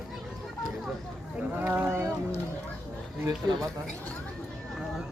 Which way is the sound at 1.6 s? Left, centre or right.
Right.